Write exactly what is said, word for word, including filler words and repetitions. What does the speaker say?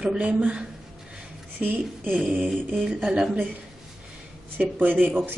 Problema si eh, el alambre se puede oxidar.